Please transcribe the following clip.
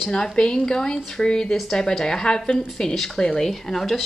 And I've been going through this day by day. I haven't finished clearly, and I'll just